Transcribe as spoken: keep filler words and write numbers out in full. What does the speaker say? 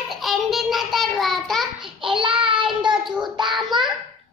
ఎండిన తర్వాత ఎలా అయిందో చూద్దామా?